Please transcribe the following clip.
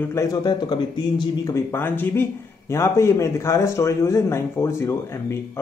Utilise होता है, तो कभी 3 GB कभी 5 GB। यहाँ पे ये मैं दिखा रहा है storage usage 940 MB।